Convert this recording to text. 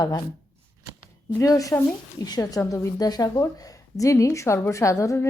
বাগান। গৃহস্বামী ঈশ্বরচন্দ্র বিদ্যাসাগর, যিনি সর্বসাধারণের।